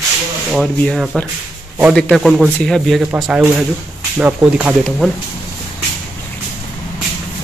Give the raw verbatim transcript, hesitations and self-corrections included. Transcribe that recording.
और भी है यहाँ पर, और देखते हैं कौन कौन सी है भैया के पास आए हुए हैं जो मैं आपको दिखा देता हूँ, है ना।